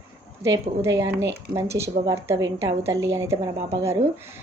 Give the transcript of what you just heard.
రేపు ఉదయాన్నే మంచి శుభవార్త వింటావు తల్లి అని అయితే మన బాబాగారు.